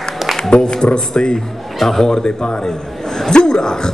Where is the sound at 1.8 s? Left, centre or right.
Centre.